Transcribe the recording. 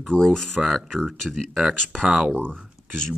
Growth factor to the x power, because